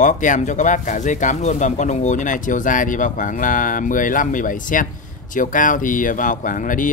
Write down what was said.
Có kèm cho các bác cả dây cắm luôn. Và một con đồng hồ như này, chiều dài thì vào khoảng là 15 17 cm, chiều cao thì vào khoảng là đi.